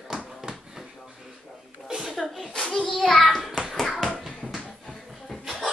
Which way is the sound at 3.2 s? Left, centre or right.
Centre.